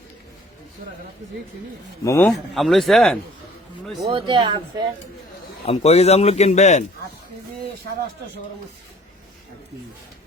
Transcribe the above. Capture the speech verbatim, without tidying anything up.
মামু, আম লইছেন? আম কয় কেজি আম কিনবেন? সাড়ে আটশো।